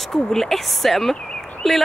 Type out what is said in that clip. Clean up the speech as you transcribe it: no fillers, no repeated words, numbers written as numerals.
Skol-SM. Lilla.